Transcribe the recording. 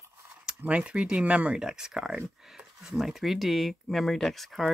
My 3D Memorydex card. This is my 3D Memorydex card.